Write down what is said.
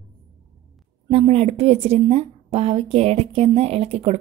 നമ്മൾ അടുപ്പിൽ വെച്ചിരുന്ന പാവയ്ക്ക ഇടയ്ക്കൊന്ന് ഇളക്കി കൊടുക്കണം.